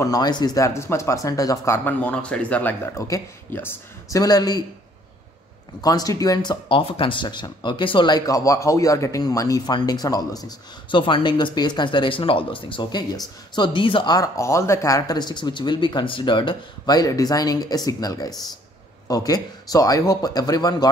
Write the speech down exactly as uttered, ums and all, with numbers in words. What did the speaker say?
Noise is there, this much percentage of carbon monoxide is there, like that. Okay, yes. Similarly, constituents of construction. Okay, so like uh, how you are getting money, fundings and all those things. So funding, the space consideration and all those things. Okay, yes. So these are all the characteristics which will be considered while designing a signal, guys. Okay, so I hope everyone got.